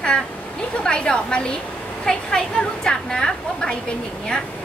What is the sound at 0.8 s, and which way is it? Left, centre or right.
A woman's voice, centre.